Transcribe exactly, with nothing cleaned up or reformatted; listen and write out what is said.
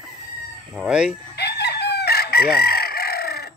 Okay? Ayan.